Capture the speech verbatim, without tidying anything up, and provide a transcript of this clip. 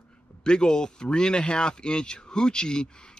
Big old three and a half inch hoochie.